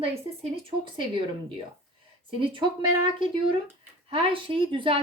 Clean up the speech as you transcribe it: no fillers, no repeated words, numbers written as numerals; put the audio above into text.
Ise seni çok seviyorum diyor. Seni çok merak ediyorum. Her şeyi düzelt.